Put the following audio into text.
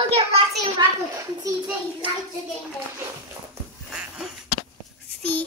Look at Roxy and Rocco and see they like the game. See.